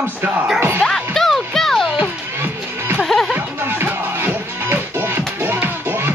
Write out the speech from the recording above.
Style. Go, go!